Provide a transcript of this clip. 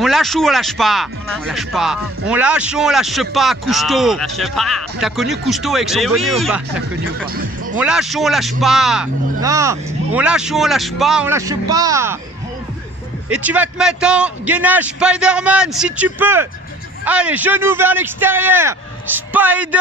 On lâche ou on lâche pas? On lâche pas. On lâche ou on lâche pas, Cousteau? On lâche pas. T'as connu Cousteau avec son bonnet ou pas? T'as connu ou pas? On lâche ou on lâche pas? Non. On lâche ou on lâche pas? On lâche pas. Et tu vas te mettre en gainage Spider-Man si tu peux. Allez, genou vers l'extérieur. Spider.